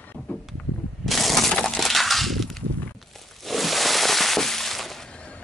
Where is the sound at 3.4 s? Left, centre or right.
Centre.